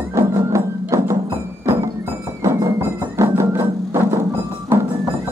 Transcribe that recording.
(no speech)